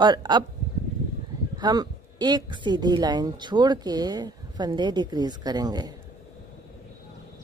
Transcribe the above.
और अब हम एक सीधी लाइन छोड़ के फंदे डिक्रीज करेंगे।